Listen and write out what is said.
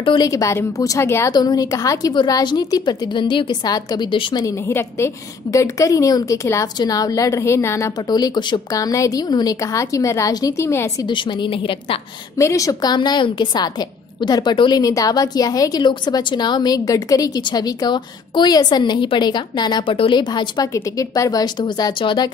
पटोले के बारे में पूछा गया तो उन्होंने कहा कि वो राजनीतिक प्रतिद्वंदियों के साथ कभी दुश्मनी नहीं रखते। गडकरी ने उनके खिलाफ चुनाव लड़ रहे नाना पटोले को शुभकामनाएं दी। उन्होंने कहा कि मैं राजनीति में ऐसी दुश्मनी नहीं रखता, मेरी शुभकामनाएं उनके साथ है। उधर पटोले ने दावा किया है कि लोकसभा चुनाव में गडकरी की छवि का कोई असर नहीं पड़ेगा। नाना पटोले भाजपा के टिकट पर वर्ष 2014।